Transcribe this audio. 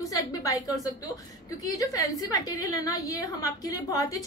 Set भी bye कर सकते हो, क्योंकि ये जो फैंसी मटेरियल है ना, ये हम आपके लिए बहुत ही।